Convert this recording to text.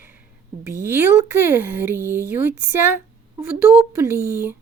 Білки гріються в дуплі.